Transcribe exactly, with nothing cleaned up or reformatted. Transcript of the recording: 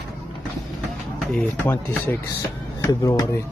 twenty-six February.